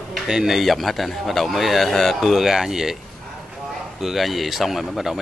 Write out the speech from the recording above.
Cái ni dầm hết rồi nè, bắt đầu mới cưa ra như vậy. Cưa ra như vậy xong rồi mới bắt đầu.